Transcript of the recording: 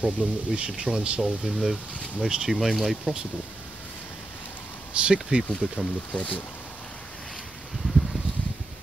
Problem that we should try and solve in the most humane way possible. Sick people become the problem.